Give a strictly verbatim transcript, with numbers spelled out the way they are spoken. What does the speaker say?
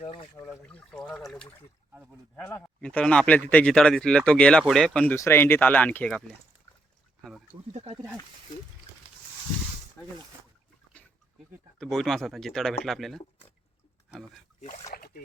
मित्रांनो, आपल्या तिथे एक जिताडा दिसलेला, तो गेला पुढे, पण दुसरा एंडीत आला आणखी एक आपल्या. हा बघा. तो तिथं काहीतरी आहे. काय गेला? तो बोईट मासा होता, जिताडा भेटला आपल्याला. हा बघा.